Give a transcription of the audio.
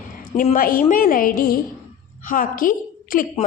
ನಿಮ್ಮ email ID ಹಾಕಿ click.